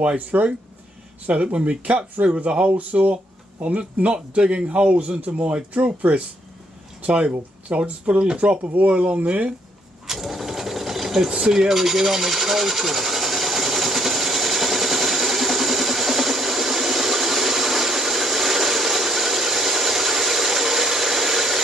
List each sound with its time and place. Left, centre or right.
0.0 s a man's voice: right
2.9 s a man's voice: right
7.0 s a sound: right
7.7 s a man's voice: right
10.0 s sewing machine: centre